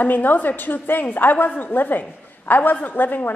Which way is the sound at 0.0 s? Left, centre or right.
Left.